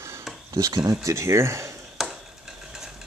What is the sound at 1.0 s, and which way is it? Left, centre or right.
Speech, right.